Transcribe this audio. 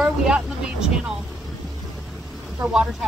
Where are we at in the main channel for water?